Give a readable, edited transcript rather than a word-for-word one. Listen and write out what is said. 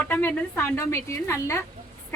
Bottom വരുന്നത് സാൻഡോ material, നല്ല.